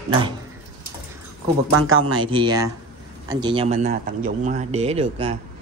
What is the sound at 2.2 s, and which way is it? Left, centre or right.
A man's voice, centre.